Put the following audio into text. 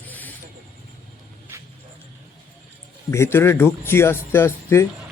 ভেতরে ঢুকছি আস্তে আস্তে।